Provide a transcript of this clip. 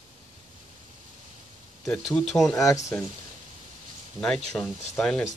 The two-tone accent Nitron stainless